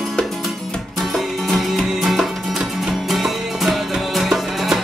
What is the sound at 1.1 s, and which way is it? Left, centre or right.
Music, centre.